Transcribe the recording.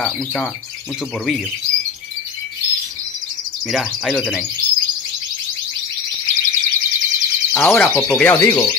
mucho polvillo. Mirad, ahí lo tenéis. Ahora, pues porque ya os digo,